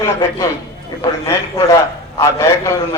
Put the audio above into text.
పెట్టి ఇప్పుడు నేను కూడా ఆ బ్యాగులో ఉన్న.